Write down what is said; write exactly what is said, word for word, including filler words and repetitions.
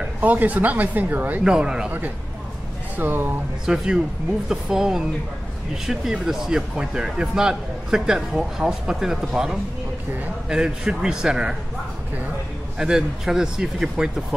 Oh, okay, so not my finger, right? No, no, no. Okay. So. So if you move the phone, you should be able to see a pointer. If not, click that house button at the bottom. Okay. And it should recenter. Okay. And then try to see if you can point the phone.